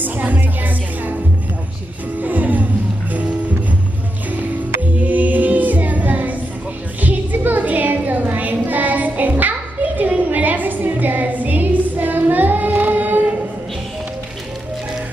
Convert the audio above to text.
Summer does come. Bees a buzz, kids will dare the lion buzz, and I'll be doing whatever snow does in summer.